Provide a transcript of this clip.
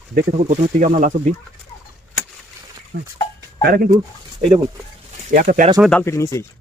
দেখতে থাকুন প্রথমের থেকে আপনার লাস্ট অব্দি। প্যারা কিন্তু এই দেখুন, এই একটা প্যারার সঙ্গে ডাল কেটে নিয়েছি।